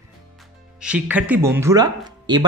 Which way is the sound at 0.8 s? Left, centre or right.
Centre.